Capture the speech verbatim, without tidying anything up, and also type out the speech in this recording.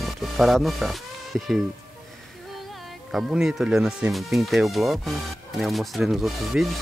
Tô parado no carro. Tá bonito olhando assim, mano. Pintei o bloco, né? Nem eu mostrei nos outros vídeos.